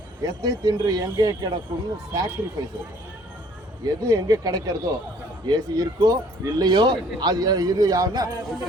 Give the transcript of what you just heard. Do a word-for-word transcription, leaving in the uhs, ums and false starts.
எத்தை தின்று எங்கே கிடக்கும்னு சாக்ரிஃபைஸ். அது எது எங்கே கிடைக்கிறதோ, ஏசி இருக்கோ இல்லையோ, அது இது யாருன்னா.